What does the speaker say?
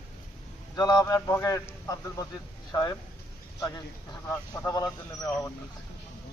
জনাব অ্যাডভোকেট আব্দুল মজিদ সাহেব, তাকে কিছু কথা বলার জন্য আমি আহ্বান করছি।